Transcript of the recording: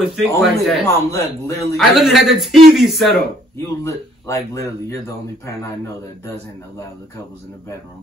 Think like that. Mom, look, literally. I literally had the TV set up. You literally, you're the only parent I know that doesn't allow the couples in the bedroom.